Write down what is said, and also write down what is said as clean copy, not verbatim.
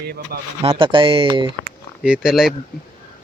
आता काय, इथे लय.